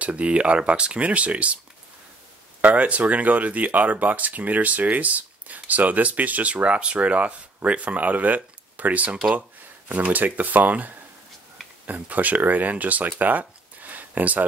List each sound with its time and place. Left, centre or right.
0.0 s speech: right
2.6 s speech: right